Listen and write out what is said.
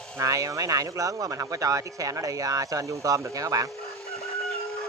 Này mấy này nước lớn quá mình không có cho chiếc xe nó đi sên vuông tôm được nha các bạn.